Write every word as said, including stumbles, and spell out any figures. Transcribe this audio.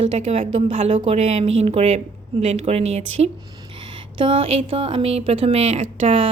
তেলটাকেও একদম ভালো করে মিহিন করে ব্লেন্ড করে নিয়েছি। তো এই তো আমি প্রথমে একটা।